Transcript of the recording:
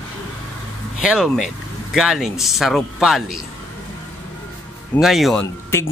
Helmet galing sa Ropali. Ngayon, tignan.